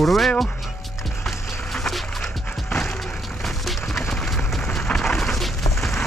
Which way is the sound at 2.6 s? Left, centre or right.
Left.